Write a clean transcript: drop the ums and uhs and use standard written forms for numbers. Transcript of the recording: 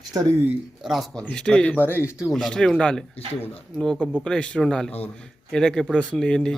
History రాసుకోవాలి. ప్రతి బర్రె హిస్టరీ ఉండాలి. హిస్టరీ ఉండాలి. హిస్టరీ ఉండాలి. నువ్వు ఒక బుక్లో హిస్టరీ ఉండాలి. అవును. ఏదైతే ఎప్పుడు వస్తుంది, ఏంది.